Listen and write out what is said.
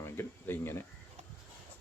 ഇങ്ങനെ.